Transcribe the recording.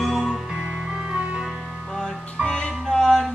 But kid, not.